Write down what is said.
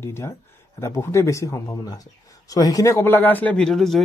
দি দিয়াৰ এটা বহুতেই বেছি সম্ভাৱনা আছে। চ' সেইখিনিয়ে ক'ব লগা আছিলে ভিডিঅ'টো। যদি।